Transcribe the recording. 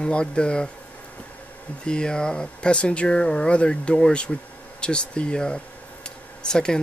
Unlock the passenger or other doors with just the second.